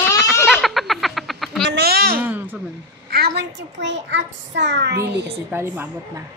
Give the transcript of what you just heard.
Mami, Sabi. I want to play outside. Dili kasi tali maabot na.